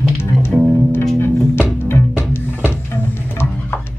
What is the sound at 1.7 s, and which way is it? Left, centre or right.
Music, left.